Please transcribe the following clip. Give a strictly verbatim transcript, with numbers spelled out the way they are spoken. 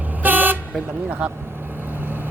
เป็นแบบนี้นะครับ